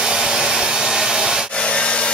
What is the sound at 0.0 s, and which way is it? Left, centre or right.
Hair dryer, centre.